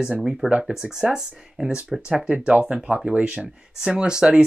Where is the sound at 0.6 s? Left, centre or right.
Centre.